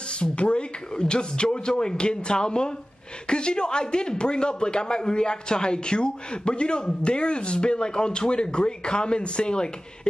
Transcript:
Break just JoJo and Gintama? Because, you know, I did bring up, like, I might react to Haikyu, but, you know, there's been, like, on Twitter, great comments saying, like,